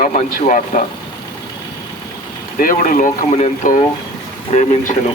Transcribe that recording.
మంచి వార్త. దేవుడు లోకమునెంతో ప్రేమించెను.